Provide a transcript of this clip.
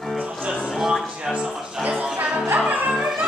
It was just long because you have so much dialogue.